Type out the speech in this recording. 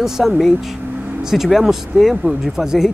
Intensamente. Se tivermos tempo de fazer